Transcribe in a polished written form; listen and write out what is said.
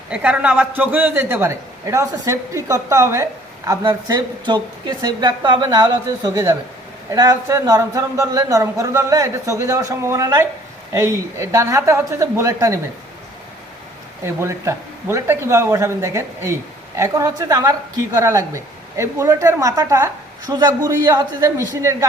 এ কারণে আবার চোখেও যেতে পারে। এটা হচ্ছে সেফটি করতে হবে, আপনার সেফ চোখকে সেফ রাখতে হবে, না হলে হচ্ছে চোখে যাবে। এটা হচ্ছে নরম সরম ধরলে, নরম করে ধরলে এটা চোখে যাওয়ার সম্ভাবনা নাই। এই ডান হাতে হচ্ছে যে বুলেটটা নেবেন, এই বুলেটটা কিভাবে বসাবেন দেখেন। এই এখন হচ্ছে যে আমার কি করা লাগবে, এই বুলেটের মাথাটা সোজা ঘুরিয়ে হচ্ছে যে মেশিনের।